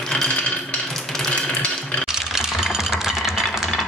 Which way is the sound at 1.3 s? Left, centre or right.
Left.